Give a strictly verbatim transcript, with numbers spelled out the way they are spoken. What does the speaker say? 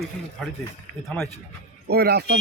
এখানে ফাঁড়িতে, এই থানায় ছিলাম। ওই রাস্তা।